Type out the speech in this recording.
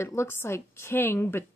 It looks like king, but